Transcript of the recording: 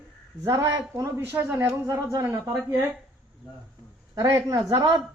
যারা কোনো বিষয় জানে এবং যারা জানে না তারা কি এক? তারা এক না। যারা